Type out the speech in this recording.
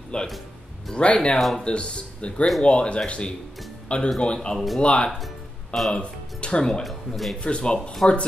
Look, right now, the Great Wall is actually undergoing a lot of turmoil. Okay, first of all, parts